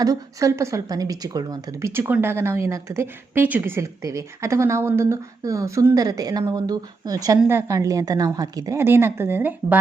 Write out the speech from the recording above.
ಅದು ಸ್ವಲ್ಪ ಸ್ವಲ್ಪನೇ ಬಿಚ್ಚಿಕೊಳ್ಳುವಂಥದ್ದು. ಬಿಚ್ಚಿಕೊಂಡಾಗ ನಾವು ಏನಾಗ್ತದೆ, ಪೇಚುಗೆ ಸಿಲುಕ್ತೇವೆ. ಅಥವಾ ನಾವು ಒಂದೊಂದು ಸುಂದರತೆ, ನಮಗೊಂದು ಚಂದ ಕಾಣಲಿ ಅಂತ ನಾವು ಹಾಕಿದರೆ ಅದೇನಾಗ್ತದೆ ಅಂದರೆ.